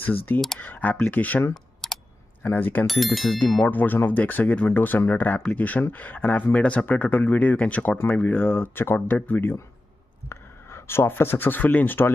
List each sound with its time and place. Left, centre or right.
0.0 s speech: left
1.5 s computer keyboard: centre
2.4 s speech: left
2.9 s speech: centre
3.6 s speech: left